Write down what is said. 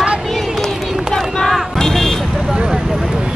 దీవించమ్మా.